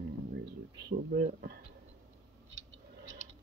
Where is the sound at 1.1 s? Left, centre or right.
Right.